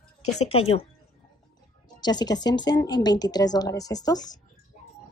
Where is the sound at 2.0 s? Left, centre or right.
Centre.